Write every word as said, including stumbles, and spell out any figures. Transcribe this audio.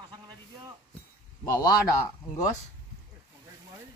Bawa ada, enggos.